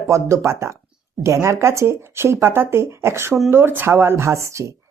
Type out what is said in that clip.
পদ্ম পাতা। ড্যাঙার কাছে সেই পাতাতে এক সুন্দর ছাওয়াল ভাসছে।